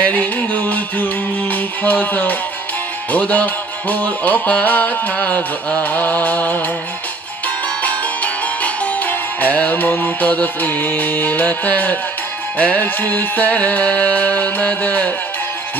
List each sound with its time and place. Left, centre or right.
0.0 s music: centre